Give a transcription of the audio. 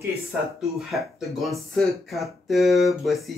Okey, satu heptagon sekata.